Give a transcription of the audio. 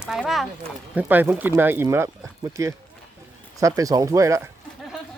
ไปป่ะ ไม่ไปเพิ่งกินมาอิ่มแล้วเมื่อกี้ ซัดไปสองถ้วยแล้ว